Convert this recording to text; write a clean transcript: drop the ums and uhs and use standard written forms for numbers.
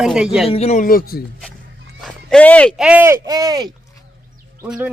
થઈ ગયા. જિંદગીનો ઉલ્લો જ છે. એ એ એ ઉલ્લુ.